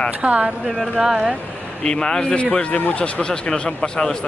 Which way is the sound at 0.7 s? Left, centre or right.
Centre.